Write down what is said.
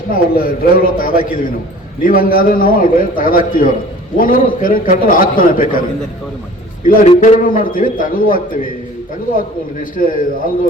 ನಾವು ಡ್ರೈವರ್ ತೆಗೆದಾಕಿದ್ವಿ ನಾವು. ನೀವು ಹಂಗಾದ್ರೆ ನಾವು ಡ್ರೈವರ್ ತೆಗೆದಾಕ್ತೀವಿ. ಅವರು ಓನರು ಕರೆಕ್ಟ್ ಹಾಕ್ತಾನೆ ಬೇಕಾದ್ರೆ. ರಿಕವರಿ ಮಾಡ್ತೀವಿ. ಇಲ್ಲ, ರಿಕವರಿ ಮಾಡ್ತೀವಿ, ತೆಗೆದು ಹಾಕ್ತೀವಿ, ತೆಗೆದು ಹಾಕ್ತೀವಿ. ನೆಕ್ಸ್ಟ್ ಆಲ್ದು.